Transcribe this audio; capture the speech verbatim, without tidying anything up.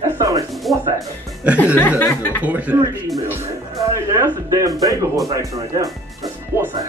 That sounds like some horse action. That's a horse Read the email, man. Uh, yeah, that's a damn baby horse action right there. That's some horse action.